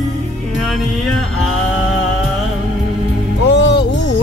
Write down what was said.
Oh.